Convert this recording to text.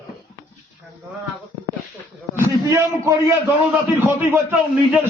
CPM করিয়া জনজাতির ক্ষতি করছে, নিজের।